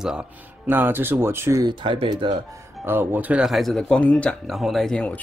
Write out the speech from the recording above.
子啊。那这是我去台北的，我推了孩子的光影展，然后那一天我。